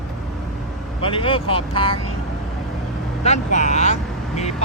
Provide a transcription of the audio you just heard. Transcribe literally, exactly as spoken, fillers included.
Barrier ขอบทาง ด้านขวามี